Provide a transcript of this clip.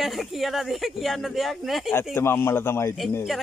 කියලා දෙයක් කියන්න දෙයක් නෑ. ඇත්තම අම්මලා තමයි ඉතින් නේද?